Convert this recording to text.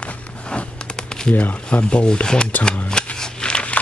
Yeah, I bowled one time.